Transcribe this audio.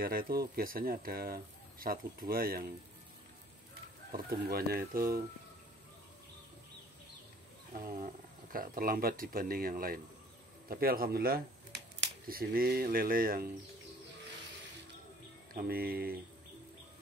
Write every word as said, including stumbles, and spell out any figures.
Itu biasanya ada satu dua yang pertumbuhannya itu uh, agak terlambat dibanding yang lain. Tapi alhamdulillah di sini lele yang kami.